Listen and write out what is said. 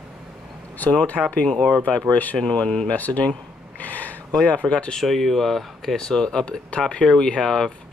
So no tapping or vibration when messaging. Oh yeah, I forgot to show you. Okay, so up top here we have